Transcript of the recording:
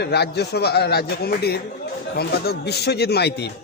রাজ্যসভা রাজ্য কমিটির সম্পাদক বিশ্বজিৎ মাইতি।